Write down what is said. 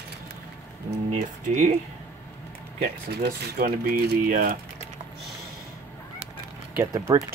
Nifty. Okay, so this is going to be the get the brick